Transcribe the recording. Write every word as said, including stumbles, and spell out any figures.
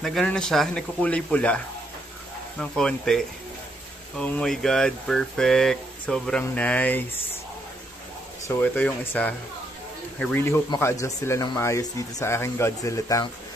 Nagano na siya, nagkukulay pula ng konti. Oh my God, perfect. Sobrang nice. So, ito yung isa. I really hope maka-adjust sila ng maayos dito sa aking Godzilla tank.